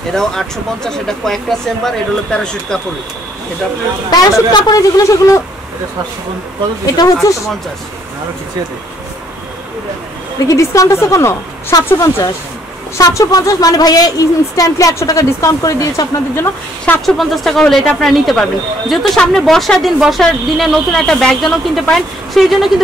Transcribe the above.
এটাও 850। এটা কয়েকটা চেম্বার, এটা হলো প্যারাশুট কাপড়। এটা প্যারাশুট কাপড়ে যেগুলো সেগুলো এটা 750। এটা হচ্ছে 850। আরো পিছিয়ে দে। দেখি ডিসকাউন্ট আছে কোনো? 750। 750 মানে ভাইয়া ইনস্ট্যান্টলি 100 টাকা ডিসকাউন্ট করে দিয়েছে আপনাদের জন্য। 750 টাকা হলে এটা আপনারা নিতে পারবেন। যেহেতু সামনে বর্ষার দিন, বর্ষার দিনে নতুন একটা ব্যাগ যেন কিনতে পারেন, সেই জন্য কিন্তু।